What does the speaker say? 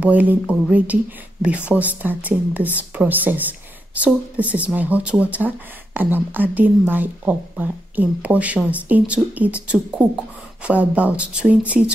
Boiling already before starting this process. So this is my hot water and I'm adding my okpa in portions into it to cook for about 20.